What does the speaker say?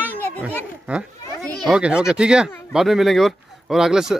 हाँ? Okay, okay, ठीक है, बाद में मिलेंगे और अगले।